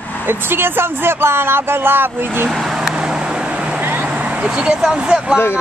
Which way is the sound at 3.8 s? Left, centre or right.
Right.